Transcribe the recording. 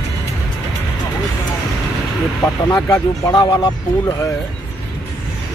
ये पटना का जो बड़ा वाला पुल है।